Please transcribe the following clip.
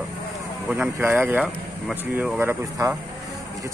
भोजन खिलाया गया, मछली वगैरह कुछ था। इसके।